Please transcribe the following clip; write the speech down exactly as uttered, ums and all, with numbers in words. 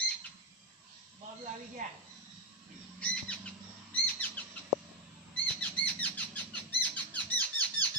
બાબુ આવી ગયા.